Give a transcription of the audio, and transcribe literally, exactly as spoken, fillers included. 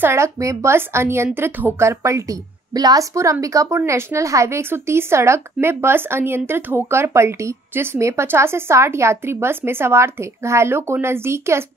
सड़क में बस अनियंत्रित होकर पलटी। बिलासपुर अंबिकापुर नेशनल हाईवे एक सौ तीस सड़क में बस अनियंत्रित होकर पलटी, जिसमें पचास से साठ यात्री बस में सवार थे। घायलों को नजदीक के।